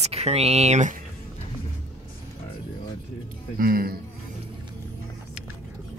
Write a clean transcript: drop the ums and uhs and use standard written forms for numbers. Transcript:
Cream. Alright, do you want to?